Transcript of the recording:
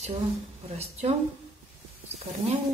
Все, растем с корнями.